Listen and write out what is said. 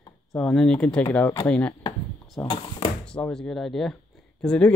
So, and then you can take it out, clean it. So it's always a good idea because they do